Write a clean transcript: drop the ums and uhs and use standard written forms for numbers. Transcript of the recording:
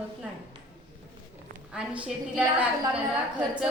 होत नाही आणि शेतीला लागणारा खर्च.